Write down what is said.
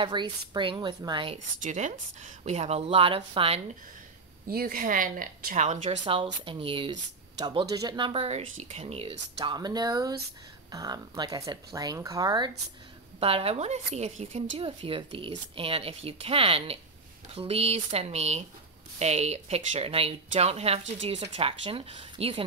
Every spring with my students. We have a lot of fun. You can challenge yourselves and use double digit numbers. You can use dominoes, like I said, playing cards. But I want to see if you can do a few of these. And if you can, please send me a picture. Now, you don't have to do subtraction. You can